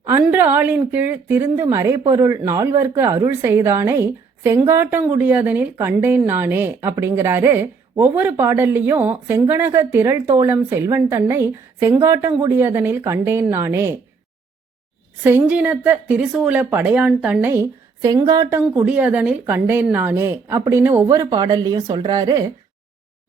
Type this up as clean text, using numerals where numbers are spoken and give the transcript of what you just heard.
அன்று ஆளின் கீழ் திருந்து மறைபொருள் நால்வர்க்கு அருள் செய்தானை செங்காட்டங்குடியதனில் கண்டேன் நானே அப்படிங்கிறாரு. ஒவ்வொரு பாடல்லையும் செங்கனக திரள் தோளம் செல்வன் தன்னை செங்காட்டங்குடியதனில் கண்டேன் நானே, செஞ்சினத்த திரிசூல படையான் தன்னை செங்காட்டங்குடியதனில் கண்டேன் நானே அப்படின்னு ஒவ்வொரு பாடல்லையும் சொல்றாரு.